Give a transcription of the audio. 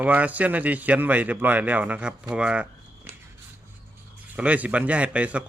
ราะว่าเซียนนาดีเขียนไว้เรียบร้อยแล้วนะครับ เพราะว่า ก็เลยสิบรรยายไปสัก